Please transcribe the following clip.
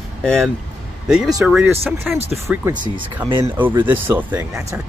And they give us our radio. Sometimes the frequencies come in over this little thing. That's our